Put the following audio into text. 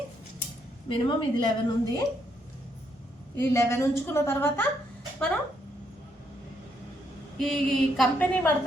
Minimum ఇది 11 ఉంది. ఈ 11 ఉంచుకున్న తర్వాత మనం ఈ కంపెనీ మడత.